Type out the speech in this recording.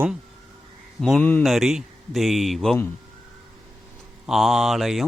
முன்னறி தெய்வம். ஆலயம்.